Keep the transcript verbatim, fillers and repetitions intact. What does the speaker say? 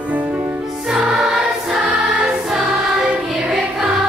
Sun, sun, sun, here it comes.